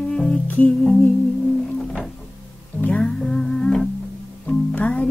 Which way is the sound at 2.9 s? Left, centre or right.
Centre.